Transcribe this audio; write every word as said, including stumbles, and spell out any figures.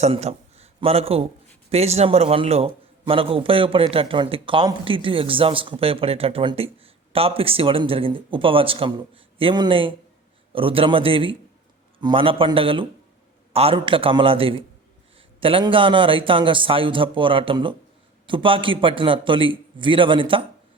వసంతం. మనకు page number వన్లో మనకు ఉపయోగపడేటటువంటి, కాంపిటేటివ్ ఎగ్జామ్స్కి ఉపయోగపడేటటువంటి టాపిక్స్ ఇవ్వడం జరిగింది. ఉపవాచకంలో ఏమున్నాయి? రుద్రమదేవి, మన పండగలు, ఆరుట్ల కమలాదేవి. తెలంగాణ రైతాంగ సాయుధ పోరాటంలో తుపాకీ పట్టిన తొలి వీరవనిత.